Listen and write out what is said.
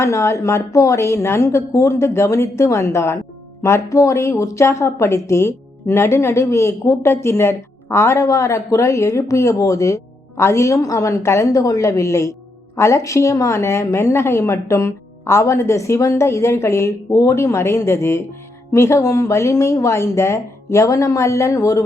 ஆனால் மற்போரை நன்கு கூர்ந்து கவனித்து வந்தான். மற்போரை உற்சாகப்படுத்தி நடுநடுவே கூட்டத்தினர் ஆரவார குரல் எழுப்பிய போது அதிலும் அவன் கலந்து கொள்ளவில்லை. அலட்சியமான மென்னகை மட்டும் அவனது சிவந்த இதழ்களில் ஓடி மறைந்தது. மிகவும் வலிமை வாய்ந்த யவனமல்லன்.